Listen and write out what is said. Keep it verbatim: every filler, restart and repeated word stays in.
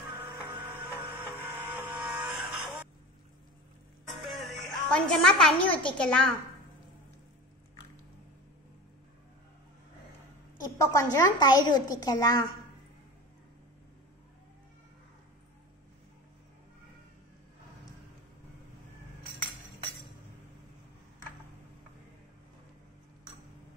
கொஞ்சமாக தண்ணி ஊற்றிக்கலாம். இப்போ கொஞ்சம் தயிர் ஊற்றிக்கலாம்.